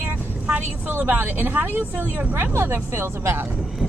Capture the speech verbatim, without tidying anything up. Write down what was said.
How do you feel about it? And how do you feel your grandmother feels about it?